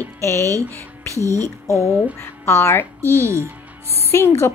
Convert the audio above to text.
Singapore.